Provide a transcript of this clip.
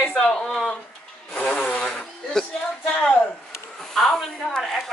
So, It's your turn. I don't really know how to act.